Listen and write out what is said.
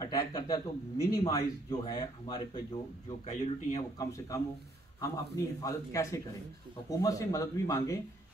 Attack करता है तो मिनिमाइज जो है हमारे पे जो जो कैजुअलिटी है वो कम से कम हो। हम अपनी हिफाजत कैसे करें, हुकूमत से मदद भी मांगें।